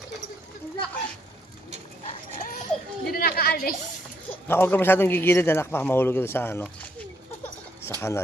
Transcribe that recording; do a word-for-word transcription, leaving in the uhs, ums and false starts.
Hindi na nakaalis. Ako, huwag ka masyadong gigilid, anak. Baka mahulog ka sa ano. Sa kanal.